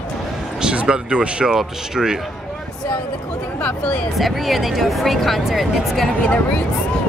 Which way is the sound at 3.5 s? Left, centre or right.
Centre.